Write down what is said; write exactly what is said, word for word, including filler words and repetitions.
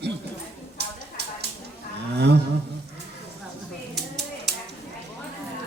เอา